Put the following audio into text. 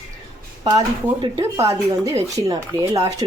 பாதி போட்டுட்டு பாதி வந்து வச்சிடலாம் அப்படியே லாஸ்ட்டு.